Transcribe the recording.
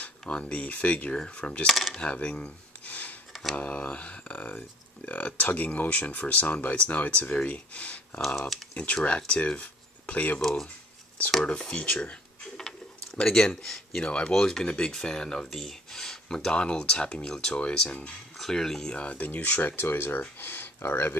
on the figure from just having a tugging motion for Soundbites. Now it's a very interactive, playable sort of feature. But again, you know, I've always been a big fan of the McDonald's Happy Meal toys, and clearly the new Shrek toys are evident.